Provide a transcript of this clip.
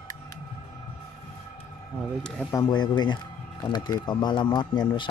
F30 nha quý vị nhé. Con này thì có 35W nhân với.